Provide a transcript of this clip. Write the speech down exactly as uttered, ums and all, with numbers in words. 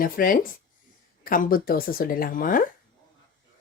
Friends, கம்பு தோசை சுடலாமா?